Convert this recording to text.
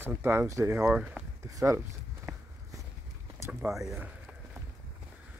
Sometimes they are developed by.